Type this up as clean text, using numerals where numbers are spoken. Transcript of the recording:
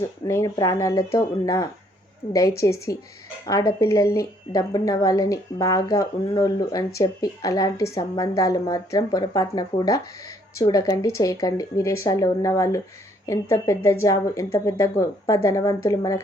నేను ప్రాణాలతో ఉన్నా. దయచేసి ఆడపిల్లల్ని డబ్బున్న వాళ్ళని బాగా ఉన్నోళ్ళు అని చెప్పి అలాంటి సంబంధాలు మాత్రం పొరపాటున కూడా చూడకండి, చేయకండి. విదేశాల్లో ఉన్నవాళ్ళు ఎంత పెద్ద జాబు, ఎంత పెద్ద గొప్ప ధనవంతులు మనకు.